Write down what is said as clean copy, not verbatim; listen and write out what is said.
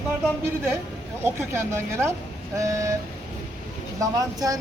Bunlardan biri de o kökenden gelen Lavanten.